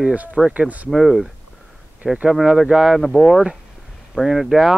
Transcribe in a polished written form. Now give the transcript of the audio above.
He is freaking smooth. Okay, come another guy on the board, bringing it down.